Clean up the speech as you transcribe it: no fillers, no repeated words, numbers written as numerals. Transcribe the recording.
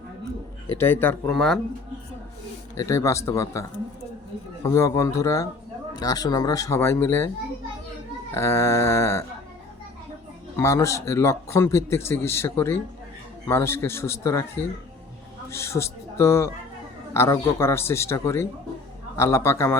এটাই তার প্রমাণ, এটাই বাস্তবতা। হোমিও বন্ধুরা, আসুন আমরা সবাই মিলে মানুষ লক্ষণ ভিত্তিক চিকিৎসা করি, মানুষকে সুস্থ রাখি, সুস্থ আরোগ্য করার চেষ্টা করি। আল্লাহ পাক আমাদের।